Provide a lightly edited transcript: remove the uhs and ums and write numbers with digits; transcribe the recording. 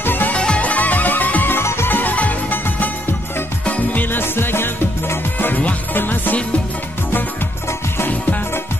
Men asragan vaqtim sen.